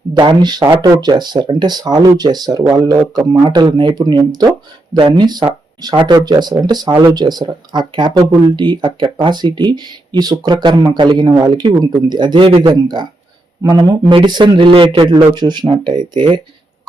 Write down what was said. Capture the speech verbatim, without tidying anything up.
దాన్ని sort out చేస్తారు, అంటే సాల్వ్ చేస్తారు. వాళ్ళ యొక్క మాటల నైపుణ్యంతో దాన్ని సార్ట్ అవుట్ చేస్తారు, అంటే సాల్వ్ చేస్తారు. ఆ క్యాపబిలిటీ, ఆ కెపాసిటీ ఈ శుక్రకర్మ కలిగిన వాళ్ళకి ఉంటుంది. అదేవిధంగా మనము మెడిసిన్ రిలేటెడ్లో చూసినట్టయితే.